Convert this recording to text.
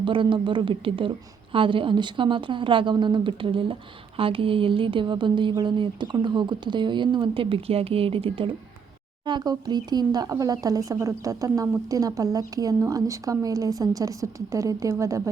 ಒಬ್ಬರನ್ನೊಬ್ಬರು ಬಿಟ್ಟಿದ್ದರು. ಆದರೆ ಅನುಷ್ಕಾ ಮಾತ್ರ ರಾಘವ್ನನ್ನು ಬಿಟ್ಟಿರಲಿಲ್ಲ. ಹಾಗೆಯೇ ಎಲ್ಲಿ ದೆವ್ವ ಬಂದು ಇವಳನ್ನು ಎತ್ತಿಕೊಂಡು ಹೋಗುತ್ತದೆಯೋ ಎನ್ನುವಂತೆ ಬಿಗಿಯಾಗಿಯೇ ಹಿಡಿದಿದ್ದಳು. ರಾಘವ್ ಪ್ರೀತಿಯಿಂದ ಅವಳ ತಲೆ ಸವರುತ್ತಾ ತನ್ನ ಮುತ್ತಿನ ಪಲ್ಲಕ್ಕಿಯನ್ನು ಅನುಷ್ಕಾ ಮೇಲೆ ಸಂಚರಿಸುತ್ತಿದ್ದರೆ ದೆವ್ವದ.